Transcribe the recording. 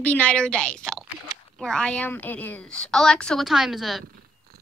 Be night or day, so where I am, it is. Alexa, what time is it?